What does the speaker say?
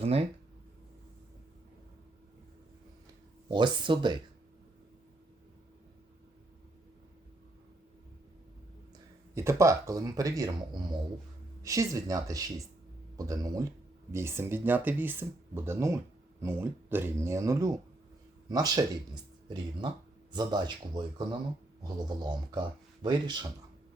Ось сюди. І тепер, коли ми перевіримо умову, 6 відняти 6 буде 0, 8 відняти 8 буде 0, 0 дорівнює 0. Наша рівність рівна, задачку виконано, головоломка вирішена.